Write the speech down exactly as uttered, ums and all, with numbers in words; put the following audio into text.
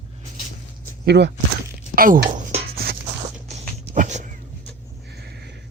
이리 와. 아이고.